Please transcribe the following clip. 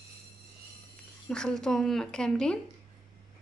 نخلطوهم كاملين.